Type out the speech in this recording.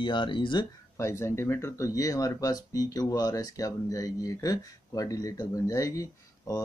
R is 5 centimetre। तो ये हमारे पास PQRS क्या बन जाएगी, एक क्वाड्रिलेटरल बन जाएगी। और।